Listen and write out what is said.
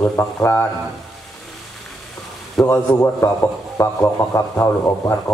นบางคลาน ลูกเอาสู่วัดปากคลองมะคำเท่าลูกเอาบ้าน